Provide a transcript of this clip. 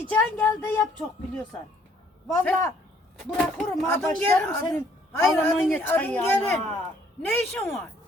Can gel de yap çok biliyorsan. Vallahi bırakırım ha, Adın başlarım senin Hayır, adın Almanya çayı gelin. ha. Ne işin var?